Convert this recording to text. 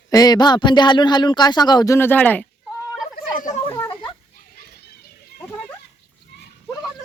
ए भा, फंदे हालून हालून काय सांगावं, जुनं झाड आहे. थोडंसं खेळायचं.